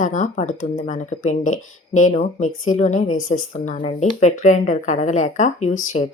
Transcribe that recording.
పడుతుంది మనకి పిండి. నేను మిక్సీలోనే వేసేస్తున్నానండి. వెట్ గ్రైండర్ కడగలేక యూస్ చేయటం.